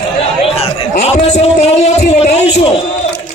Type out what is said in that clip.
આપણે સૌ તાળીઓથી વધાવીશું.